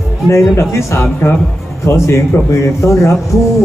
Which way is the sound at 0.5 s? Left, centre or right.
Left.